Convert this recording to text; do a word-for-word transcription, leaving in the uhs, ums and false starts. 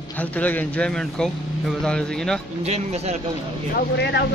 هلته لږ enjoyment کوو، بیا به د هغې ځای نه. Enjoy موږ سره کوو.